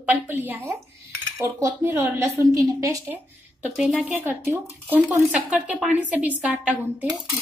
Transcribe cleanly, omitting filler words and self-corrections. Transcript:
Pulp लिया है और कोतमीर और लहसुन की पेस्ट है। तो पहला क्या करती हूँ, कौन कौन शक्कर के पानी से भी इसका आटा गूंथते हैं।